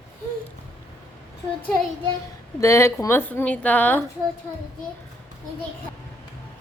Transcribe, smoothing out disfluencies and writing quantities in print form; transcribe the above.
저 이제. 네, 고맙습니다. 저 이제.